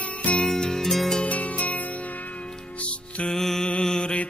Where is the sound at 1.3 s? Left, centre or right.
Left.